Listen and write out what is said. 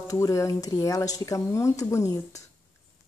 Altura entre elas fica muito bonito.